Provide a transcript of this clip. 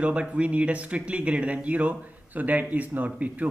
but we need a strictly greater than 0, so that is not be true.